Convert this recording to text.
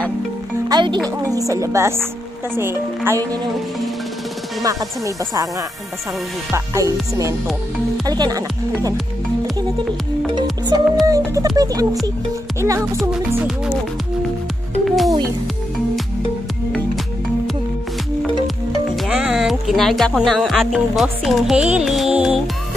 Ayaw din niya umihi sa labas. Kasi ayaw niya nang lumakad sa may basa nga, basang lupa ay semento. Halika na, anak. Halika na. Halika na, dali. Bilisan mo na. Hindi kita pwede ano kasi kailangan ko sumunod sa'yo. Uy. Ayan. Kinarga ko na ang ating bossing Hailey.